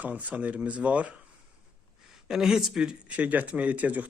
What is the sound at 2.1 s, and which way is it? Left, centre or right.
Speech, centre.